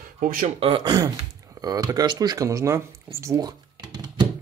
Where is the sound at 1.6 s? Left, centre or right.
Right.